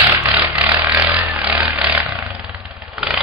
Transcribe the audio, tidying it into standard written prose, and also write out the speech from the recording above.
(no speech)